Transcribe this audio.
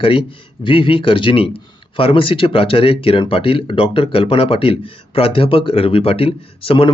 V. V. कर्जिनी, फार्मसीचे प्राचार्य Kiran Patil, doctor कल्पना पाटील, प्राध्यापक रवी पाटील, समन्वय.